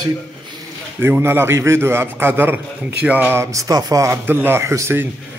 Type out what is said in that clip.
Et on a l'arrivée de Abdelkader, donc il y a Mustafa, Abdullah, Hussein.